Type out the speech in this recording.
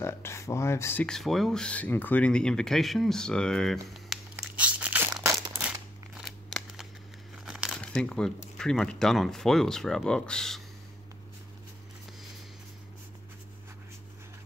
That 5, 6 foils, including the Invocation, so I think we're pretty much done on foils for our box.